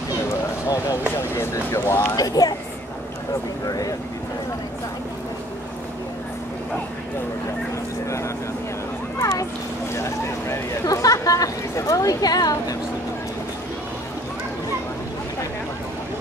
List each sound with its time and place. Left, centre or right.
0.7 s speech: left
1.5 s speech: left
2.1 s a woman's voice: left
3.6 s a woman's voice: left
9.2 s a sound: left
9.9 s vehicle: left
10.9 s a woman's voice: left